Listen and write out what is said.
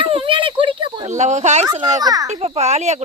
உண்மையாலே குடிக்க போறோம். நல்லா ஹாய் சொல்லுங்க. குட்டி பாப்பா ஆலியா.